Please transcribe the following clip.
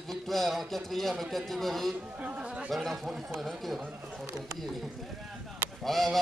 Victoire en quatrième catégorie. Ben, il faut un vainqueur, hein, quand on dit. Voilà.